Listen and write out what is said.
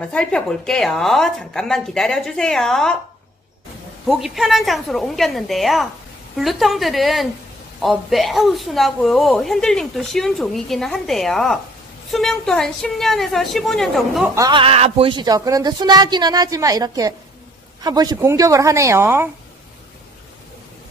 살펴볼게요. 잠깐만 기다려주세요. 보기 편한 장소로 옮겼는데요. 블루텅들은 매우 순하고요. 핸들링도 쉬운 종이기는 한데요. 수명 또한 10년에서 15년 정도? 보이시죠? 그런데 순하기는 하지만 이렇게 한 번씩 공격을 하네요.